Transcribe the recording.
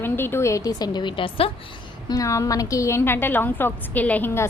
70 to 80 centimeters. మనకి ఏంటంటే long ఫ్రాక్స్కి, lehengas.